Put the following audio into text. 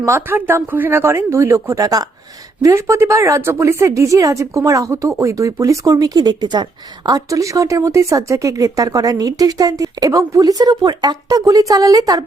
মাথার দাম ঘোষণা করেন 2 লক্ষ টাকা। বৃহস্পতিবার রাজ্য পুলিশের ডিজি রাজীব কুমার আহত ওই দুই পুলিশ কর্মীকে দেখতে চান। 48 ঘন্টার মধ্যে সাজ্জাকে গ্রেপ্তার করার নির্দেশ দেন তিনি এবং পুলিশের উপর একটা গুলি চালালে তার